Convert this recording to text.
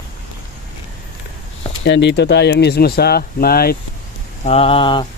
Yan, dito tayo mismo sa may